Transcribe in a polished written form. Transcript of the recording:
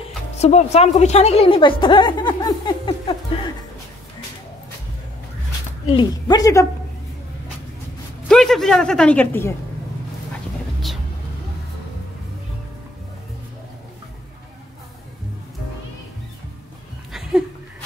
सुबह शाम को बिछाने के लिए नहीं बचता है। ली बैठ जा, तू ही सबसे ज्यादा शैतानी करती है। आज मेरे बच्चा।